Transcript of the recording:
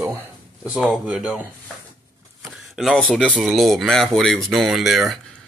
So it's all good though. And also, this was a little map what they was doing there.